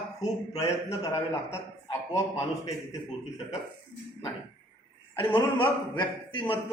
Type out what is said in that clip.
खूप प्रयत्न करावे लागतात. आपोआप माणूस काही तिथे पोहोचू शकत नाही. आणि म्हणून मग व्यक्तिमत्व.